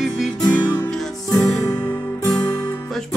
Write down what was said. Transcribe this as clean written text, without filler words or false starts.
Dividir o que é seu faz.